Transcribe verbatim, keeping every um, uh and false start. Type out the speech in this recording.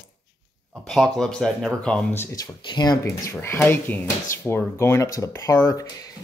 apocalypse that never comes. It's for camping, it's for hiking, it's for going up to the park.